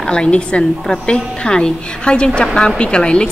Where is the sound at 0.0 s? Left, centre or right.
Centre.